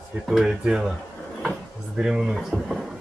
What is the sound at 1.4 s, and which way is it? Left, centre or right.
Drawer open or close, centre.